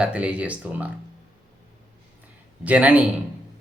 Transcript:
తెలియజేస్తున్నారు. జనని.